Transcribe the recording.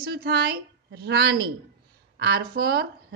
શું થાય? રાની. R for.